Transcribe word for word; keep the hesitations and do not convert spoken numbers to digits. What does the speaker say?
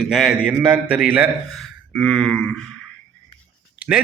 இது என்னன்னு தெரியல.